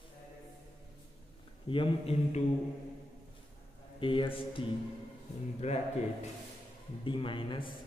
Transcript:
M into AST in bracket D minus.